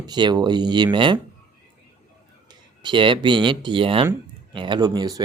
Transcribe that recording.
ဖြဲကိုအရင်ရေးမယ်။ ဖြဲပြီးရင် တႅမ် အဲ့လိုမျိုးဆွဲ။